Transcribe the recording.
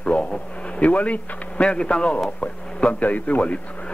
Flojos. Igualito. Mira, aquí están los dos, pues, planteadito igualito.